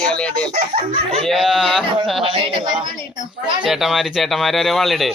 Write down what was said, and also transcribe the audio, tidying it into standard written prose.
അയ്യോ, ചേട്ടന്മാര് ചേട്ടന്മാര് ഒരേ വള്ളിട്.